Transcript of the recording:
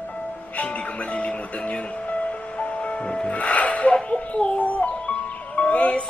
Hindi ko malilimutan yun. Okay. Apo ko. Yes.